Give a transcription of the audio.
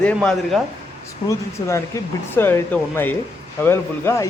అదే మాదిరిగా స్క్రూ దించడానికి బిట్స్ అయితే ఉన్నాయి అవైలబుల్గా.